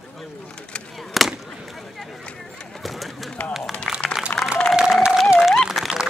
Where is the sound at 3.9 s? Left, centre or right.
Centre.